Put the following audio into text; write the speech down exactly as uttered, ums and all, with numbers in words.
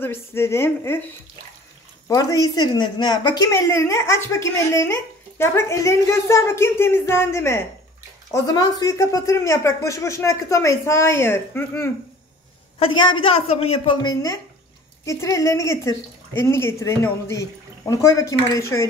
Da bir silelim. Üf. Bu arada iyi serinledin ha. Bakayım ellerine. Aç bakayım ellerini. Yaprak ellerini göster bakayım, temizlendi mi? O zaman suyu kapatırım Yaprak. Boşu boşuna akıtamayız. Hayır. Mm-mm. Hadi gel bir daha sabun yapalım elini. Getir ellerini getir. Elini getir, elini, onu değil. Onu koy bakayım oraya şöyle.